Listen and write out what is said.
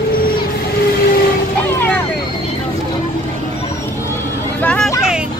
Di ba, Ken?